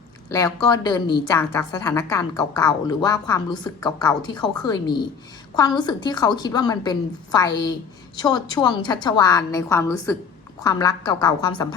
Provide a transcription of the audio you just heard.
แล้วก็เดินหนีจากสถานการณ์เก่าๆ หรือว่าความรู้สึกเก่าๆ ที่เขาเคยมี ความรู้สึกที่เขาคิดว่ามันเป็นไฟ โชติช่วงชัชวาลในความรู้สึกความรักเก่าๆ ความสัมพันธ์